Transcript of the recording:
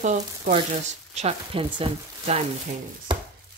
Gorgeous Chuck Pinson diamond paintings.